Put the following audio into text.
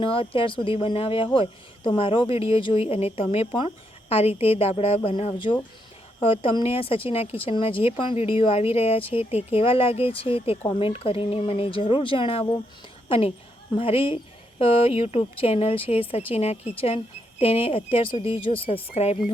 ન અત્યાર સુધી બનાવ્યા હોય તો મારો વિડીયો જોઈ અને તમે પણ આ રીતે દાબડા બનાવજો. તમને આ સચિના કિચનમાં જે પણ વિડીયો આવી રહ્યા છે તે કેવા લાગે છે તે કોમેન્ટ કરીને મને જરૂર જણાવો. અને મારી યુટ્યુબ ચેનલ છે સચિના કિચન, તેને અત્યાર સુધી જો સબસ્ક્રાઈબ ન